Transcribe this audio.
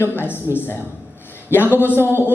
이런 말씀이 있어요. 야고보서.